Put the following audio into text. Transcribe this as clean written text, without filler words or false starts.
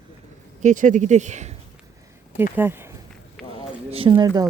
Geç hadi gidelim. Yeter. Şunları da al.